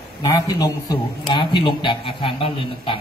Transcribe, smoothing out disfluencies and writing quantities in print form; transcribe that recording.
น้ำที่ลงจากอาคารบ้านเรือนต่างๆ